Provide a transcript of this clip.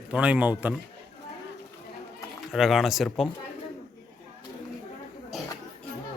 துணை மௌத்தன், அழகான சிற்பம்.